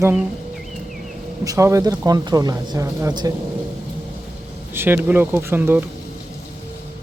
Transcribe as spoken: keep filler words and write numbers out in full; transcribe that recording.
একদম সব এদের কন্ট্রোল আছে আছে। শেডগুলো খুব সুন্দর।